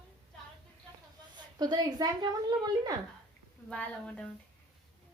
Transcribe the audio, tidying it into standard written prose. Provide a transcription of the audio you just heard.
তোদের এক্সাম কেমন হলো বললি না? ভালো মোটামুটি।